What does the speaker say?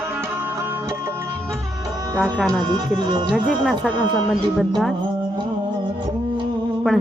કાકાના દીકરીઓ, નજીકના સગા સંબંધી બધા જ. પણ.